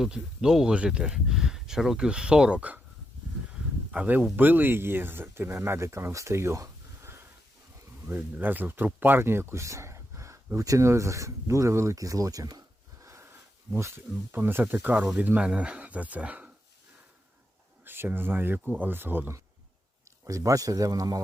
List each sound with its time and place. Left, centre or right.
0.0 s speech: centre
3.9 s speech: right
8.0 s speech: right
9.6 s a sound: right
10.8 s speech: right
13.0 s a sound: right
13.7 s speech: right
15.4 s speech: centre
17.8 s speech: right
20.2 s speech: right